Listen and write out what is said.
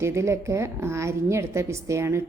ഇതിലൊക്കെ അരിഞ്ഞെടുത്ത പിസ്തയാണ്.